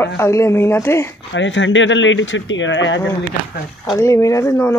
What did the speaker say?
अगले महीना ते। अरे ठंडी होता लेट छुट्टी करा यार, जल्दी कर। अगले महीना से 9।